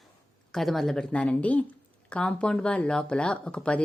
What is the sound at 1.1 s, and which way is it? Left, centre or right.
A woman's voice, left.